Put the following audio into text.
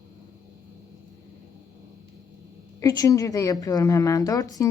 Üçüncüyü de yapıyorum hemen 4 zincir.